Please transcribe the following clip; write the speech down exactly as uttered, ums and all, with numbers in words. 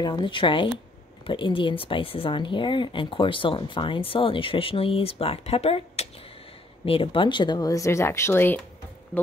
On the tray. Put Indian spices on here and coarse salt and fine salt, nutritional yeast, black pepper. Made a bunch of those. There's actually the